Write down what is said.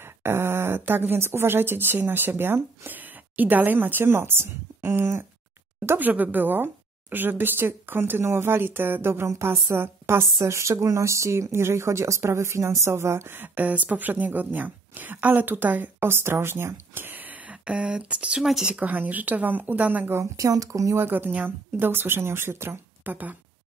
Tak więc uważajcie dzisiaj na siebie i dalej macie moc. Dobrze by było, żebyście kontynuowali tę dobrą passę, w szczególności jeżeli chodzi o sprawy finansowe z poprzedniego dnia. Ale tutaj ostrożnie. Trzymajcie się, kochani. Życzę Wam udanego piątku, miłego dnia. Do usłyszenia już jutro. Pa, pa.